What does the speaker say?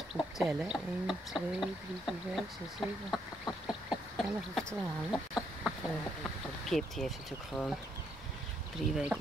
Goed tellen. 1, 2, 3, 4, 5, 6, 7, 11 of 12. Voor de kip, die heeft natuurlijk gewoon 3 weken.